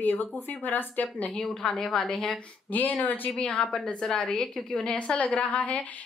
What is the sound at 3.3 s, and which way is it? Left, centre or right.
A woman's voice, left.